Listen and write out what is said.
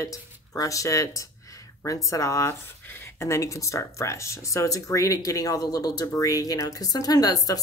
Brush it, rinse it off, and then you can start fresh. So it's great at getting all the little debris, you know, because sometimes that stuff